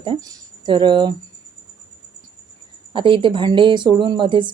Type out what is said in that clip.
तर आता इथे भांडे सोडून मध्येच.